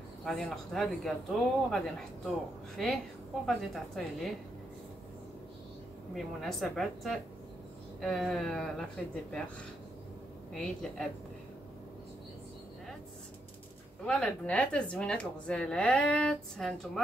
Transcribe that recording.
غادي ناخذ هذا الكاطو غادي نحطو فيه وغادي تعطيه ليه بمناسبة la fête des pères، عيد الاب. Voilà البنات الزوينات الغزالات، ها نتوما.